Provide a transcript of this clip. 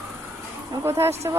কোথায় আসছে?